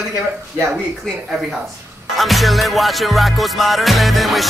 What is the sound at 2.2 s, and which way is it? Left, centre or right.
Music, centre.